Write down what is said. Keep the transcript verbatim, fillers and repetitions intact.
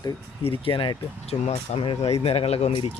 ഇരിക്കാനായിട്ട് ചുമ്മാ സമയം വൈകുന്നേരങ്ങളിലൊക്കെ വന്ന് ഇരിക്കാം.